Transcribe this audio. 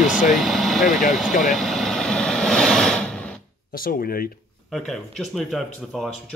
You'll see, there we go, it's got it. That's all we need. Okay, we've just moved over to the vise. We've